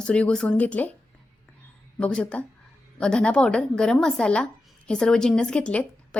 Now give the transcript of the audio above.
सुरी घुसवून घेतले, बघू शकता. धना पावडर, गरम मसाला हे सर्व जिन्नस घेतलेत.